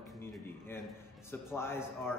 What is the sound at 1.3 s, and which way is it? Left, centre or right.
Speech, centre.